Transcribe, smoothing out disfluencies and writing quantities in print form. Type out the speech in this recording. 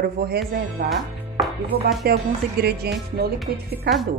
Eu vou reservar e vou bater alguns ingredientes no liquidificador.